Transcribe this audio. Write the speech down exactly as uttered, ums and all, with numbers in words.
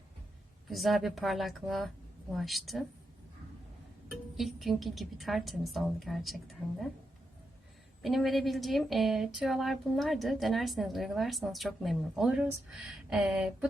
Güzel bir parlaklığa ulaştı. İlk günkü gibi tertemiz oldu gerçekten de. Benim verebileceğim e, tüyolar bunlardı. Denerseniz, uygularsanız çok memnun oluruz. E, bu